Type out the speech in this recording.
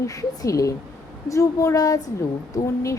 ছিলেন। যুবরাজ লৌতন্যের।